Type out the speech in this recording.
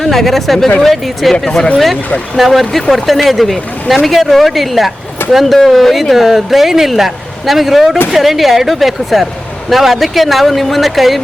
ನಗರಸಭೆಗೂ DC ಆಫೀಸ್ಗೂ ನಾವು ಅರ್ಜಿ ಕೊಡ್ತಾನೆ ಇದ್ದೀವಿ. ನಮಗೆ ರೋಡ್ ಇಲ್ಲ, ಒಂದು ಇದು ಡ್ರೈನ್ ಇಲ್ಲ. ನಮಗೆ ರೋಡು ಚರಂಡಿ ಎರಡೂ ಬೇಕು ಸರ್. ನಾವು ಅದಕ್ಕೆ ನಾವು ನಿಮ್ಮನ್ನು ಕೈ.